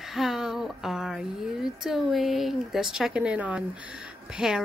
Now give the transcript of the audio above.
How are you doing? Just checking in on